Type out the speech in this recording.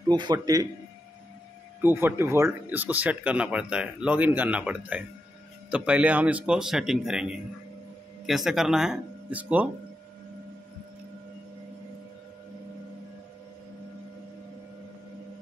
240 volt इसको set करना पड़ता है, लॉगिन करना पड़ता है। तो पहले हम इसको सेटिंग करेंगे। कैसे करना है इसको,